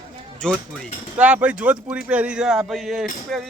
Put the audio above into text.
જોધપુરી. તો આ ભાઈ જોધપુરી પહેરી છે. આ ભાઈ એ શું પહેરી?